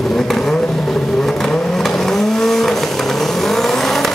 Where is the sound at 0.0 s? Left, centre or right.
Centre.